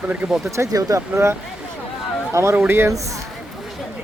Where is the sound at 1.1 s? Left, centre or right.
Right.